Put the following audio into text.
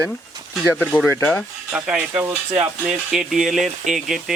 কি জাতের গরু এটা? কাকা এটা হচ্ছে আপনার এডিএল এর এ।